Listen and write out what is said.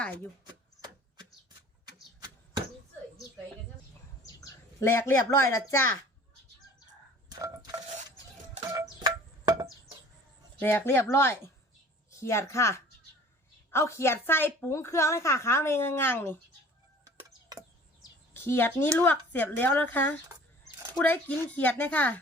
อยู่ แหลกเรียบร้อยแล้วจ้า แหลกเรียบร้อย เขียดค่ะ เอาเขียดใส่ปรุงเครื่องเลยค่ะค้างในงางๆนี่ เขียดนี้ลวกเสียบแล้วนะคะ ผู้ใดกินเขียดเนี่ยค่ะ